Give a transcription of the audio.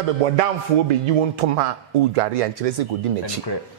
Bɔdamfoɔ bɛyi wo ntoma a wodware a, nkyerɛ sɛ kɔdi n'akyi.